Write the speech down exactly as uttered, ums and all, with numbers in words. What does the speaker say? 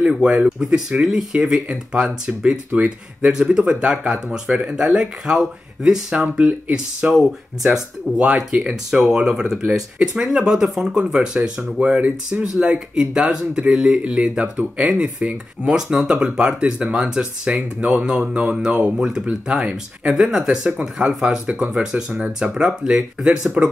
Well with this really heavy and punchy beat to it. There's a bit of a dark atmosphere, and I like how this sample is so just wacky and so all over the place. It's mainly about a phone conversation where it seems like it doesn't really lead up to anything. Most notable part is the man just saying no, no, no, no multiple times. And then at the second half, as the conversation ends abruptly, there's a